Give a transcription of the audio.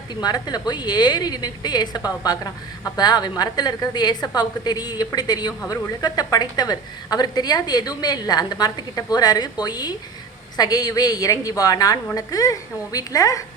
மரத்தில் போய் ஏறி நின்றுக்கிட்டு ஏசப்பாவை பார்க்குறான். அப்போ அவன் மரத்தில் இருக்கிறது ஏசப்பாவுக்கு தெரியும். எப்படி தெரியும்? அவர் உலகத்தை படைத்தவர், அவருக்கு தெரியாது எதுவுமே இல்லை. அந்த மரத்துக்கிட்ட போகிறாரு. போய் சகேயுவே இறங்கி வா, நான் உனக்கு உன் வீட்டில்